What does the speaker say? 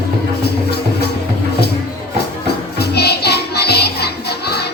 तिथे जन्मले संत.